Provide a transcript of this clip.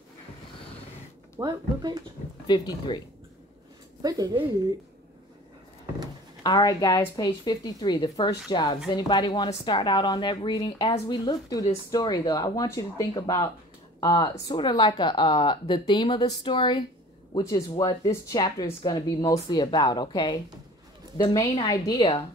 What? What page? 53. 53. All right, guys, page 53, the first job. Does anybody want to start out on that reading? As we look through this story, though, I want you to think about sort of like the theme of the story, which is what this chapter is going to be mostly about, okay? The main idea